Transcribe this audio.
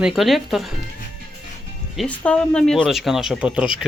Колектор. І ставимо на місце. Зборочка наша потрошки.